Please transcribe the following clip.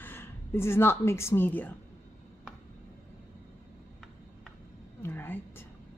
This is not mixed media. All right.